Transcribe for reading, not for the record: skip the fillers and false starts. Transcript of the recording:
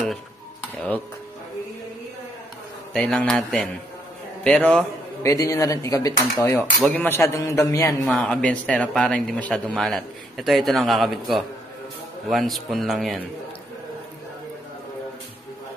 Yok. Tayo lang natin. Pero, pwede nyo na rin ikabit ang toyo. Huwag nyo masyadong damihan mga kabenstera para hindi masyadong malat. Ito lang kakabit ko. 1 spoon lang yan.